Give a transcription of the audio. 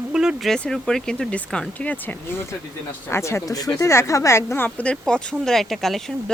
সবগুলো ড্রেসের উপরে কিন্তু ডিসকাউন্ট, ঠিক আছে? নিউ একটা ডিজাইন আসছে। আচ্ছা, তো শুরুতে দেখাবো একদম আপনাদের পছন্দের একটা কালেকশন।